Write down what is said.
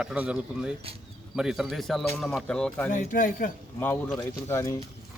కట్టడం జరుగుతుంది. మరి ఇతర దేశాల్లో ఉన్న మా పిల్లలు కానీ, మా ఊళ్ళో రైతులు కానీ.